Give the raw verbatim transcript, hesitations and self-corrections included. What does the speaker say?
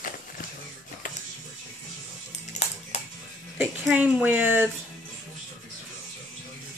It came with